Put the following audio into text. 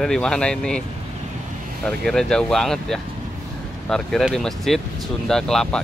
Di mana ini? Parkirnya jauh banget ya. Parkirnya di Masjid Sunda Kelapa,